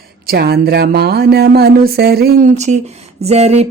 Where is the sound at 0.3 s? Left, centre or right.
Right.